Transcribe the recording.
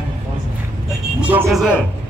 Msogezee.